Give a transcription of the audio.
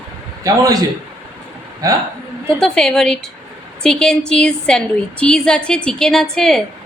কেমন হয়েছে? হ্যাঁ, তো favourite chicken cheese sandwich. Cheese আছে, চিকেন আছে।